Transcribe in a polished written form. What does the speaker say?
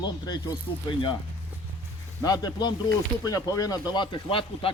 Диплом третього ступеня. На диплом другого ступеня повинна давати хватку так.